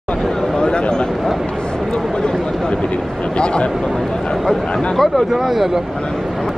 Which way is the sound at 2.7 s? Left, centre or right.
Left.